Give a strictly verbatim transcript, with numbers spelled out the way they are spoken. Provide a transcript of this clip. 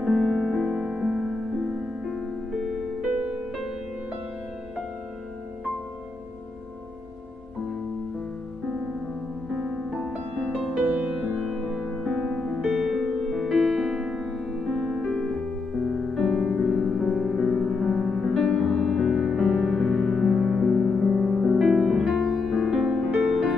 (no speech)